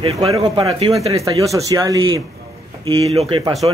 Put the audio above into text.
El cuadro comparativo entre el estallido social y lo que pasó.